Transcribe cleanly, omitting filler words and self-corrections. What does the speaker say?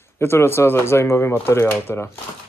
Je to docela zajímavý materiál teda.